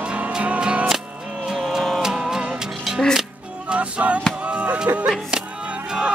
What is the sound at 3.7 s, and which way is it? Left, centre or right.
Music, right.